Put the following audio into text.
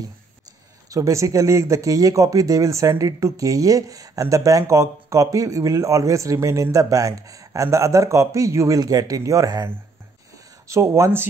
So basically the KEA copy, they will send it to KEA, and the bank copy will always remain in the bank, and the other copy you will get in your hand. So once